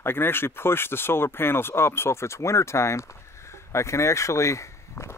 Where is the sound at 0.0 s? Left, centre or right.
Left.